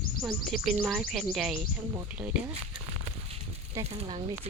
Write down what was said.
มันจะเป็นไม้แผ่นใหญ่ทั้งหมดเลยเด้อ แต่ข้างหลังนี่สิ